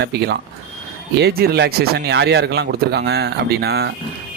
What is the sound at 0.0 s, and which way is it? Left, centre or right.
Speech, right.